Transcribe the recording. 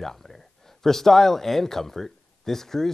Odometer. For style and comfort, this Cruze